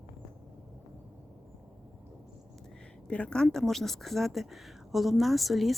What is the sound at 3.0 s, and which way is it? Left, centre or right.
Speech, centre.